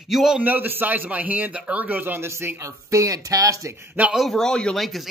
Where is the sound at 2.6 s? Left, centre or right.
Right.